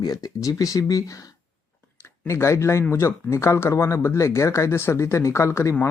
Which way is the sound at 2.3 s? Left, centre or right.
Left.